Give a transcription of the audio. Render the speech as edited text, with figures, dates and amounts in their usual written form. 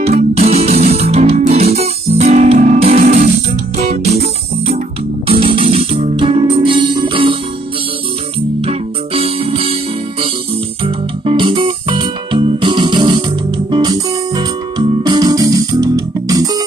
(no speech)